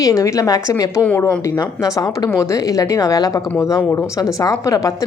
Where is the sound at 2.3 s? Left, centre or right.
Left.